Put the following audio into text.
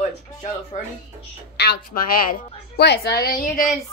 Shadow Freddy. Ouch, my head. Wait a second, you didn't.